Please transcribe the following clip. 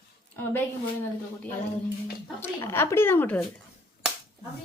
Baking powder அதுக்கு கொட்டி. அப்படி தான் கொட்டுறது.